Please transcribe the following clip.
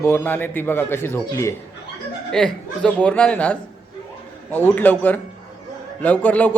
बोरनाने ती बघा कशी झोपली आहे. ए, तुझं बोरनाने ना आज? मग उठ लवकर लवकर लवकर.